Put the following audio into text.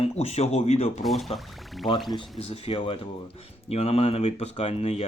Усього відео просто батлюсь з фіолетовою. І вона мене не відпускає, не я.